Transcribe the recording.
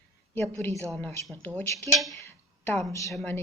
Я порізала на шматочки, там вже в мене.